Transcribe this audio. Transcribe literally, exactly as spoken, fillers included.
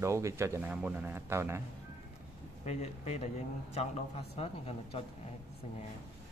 ដូរគេចុចអាណាមុនអាណាទៅណា ពេលពេលដែលយើងចង់ដូរ password យើងគ្រាន់តែចុចសញ្ញា។